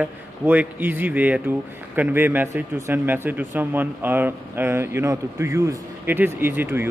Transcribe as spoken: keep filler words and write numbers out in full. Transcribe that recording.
वो एक easy way है to convey message, to send message to someone और you know to use. It is easy to use.